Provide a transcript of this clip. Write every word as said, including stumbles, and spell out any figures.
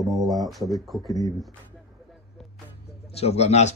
Them all out so they're cooking even. So I've got a nice